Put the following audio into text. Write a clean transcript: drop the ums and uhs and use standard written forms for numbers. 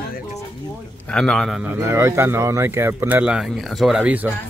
Ah, no, no, no, no, ahorita no, no hay que ponerla en sobre aviso.